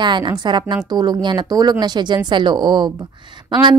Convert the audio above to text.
Ang sarap ng tulog niya. Natulog na siya dyan sa loob. Mga